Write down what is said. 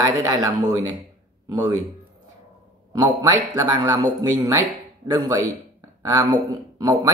Đây tới đây là 10 này, 10. 1 mét là bằng là 1000 mét, đơn vị 1 mét.